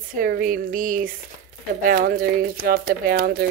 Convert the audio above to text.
To release the boundaries, drop the boundaries.